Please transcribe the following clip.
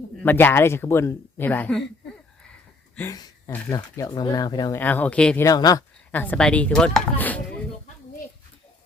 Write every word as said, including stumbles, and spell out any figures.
บัดยาได้จะขบวนบ๊ายบาย อ่ะเนาะหยอกน้องนาวพี่น้องเอ้ยอ่ะโอเคพี่น้องเนาะอ่ะสบายดีทุกคน